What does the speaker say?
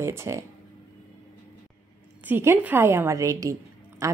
হয়েছে। Chicken fry আমার ready.